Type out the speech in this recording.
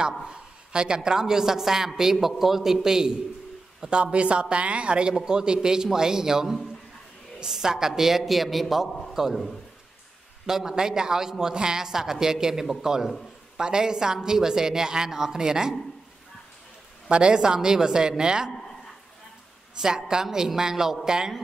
ប់ហើយ។ ខាងក្រោមយើងសិក្សាអំពីបុគ្គលទី2 បន្តអំពីសោតាអរិយបុគ្គលទី2ឈ្មោះអីញោម? សកតាគាមីបុគ្គល។ ដោយម្ដេចដែលឲ្យឈ្មោះថាសកតាគាមីបុគ្គល? បដិសន្ធិវសេនៈ អានអស់គ្នាណា។ បដិសន្ធិវសេនៈ សកੰអ៊ីម៉ាំងលោកកាំង។